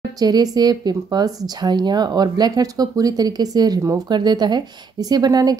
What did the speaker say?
चेहरे से पिंपल्स, झाइयाँ और ब्लैक हेड्स को पूरी तरीके से रिमूव कर देता है। इसे बनाने।